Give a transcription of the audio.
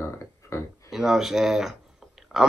You know what I'm saying? I'm